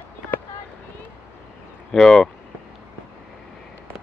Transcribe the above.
Jo.